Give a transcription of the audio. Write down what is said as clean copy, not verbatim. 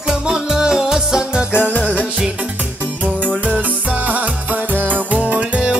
Că m-o lăsat năcălășit, m-o lăsat fără un leu.